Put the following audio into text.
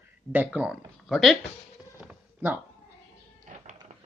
Dacron. Got it? Now,